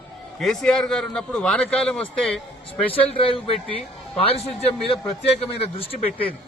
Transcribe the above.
కేసీఆర్ గారు ఉన్నప్పుడు వానకాలం వస్తే స్పెషల్ డ్రైవ్ పెట్టి పారిశుధ్యం మీద ప్రత్యేకమైన దృష్టి పెట్టేది.